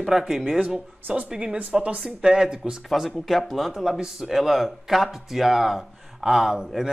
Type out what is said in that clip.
Para quem mesmo? São os pigmentos fotossintéticos, que fazem com que a planta ela capte a